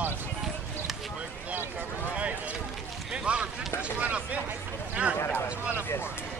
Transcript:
Robert, pick this run up. Eric, pick this run up for him.